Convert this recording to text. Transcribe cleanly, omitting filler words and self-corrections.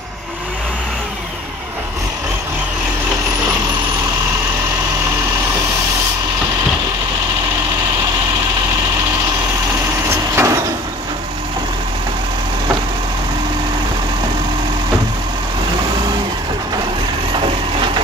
(no speech)